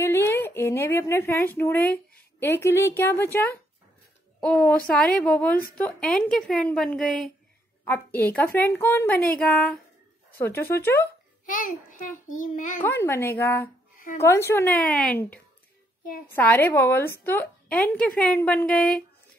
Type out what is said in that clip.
के लिए ए ने भी अपने फ्रेंड्स ढूंढे। ए के लिए क्या बचा? ओ, सारे वोवल्स तो एन के फ्रेंड बन गए। अब ए का फ्रेंड कौन बनेगा? सोचो सोचो, कौन बनेगा? कॉन्सोनेंट। सारे वोवल्स तो एन के फ्रेंड बन गए।